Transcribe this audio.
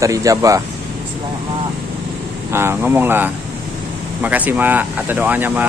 Terijabah. Nah, ngomonglah. Makasih, Mak, atas doanya, Mak.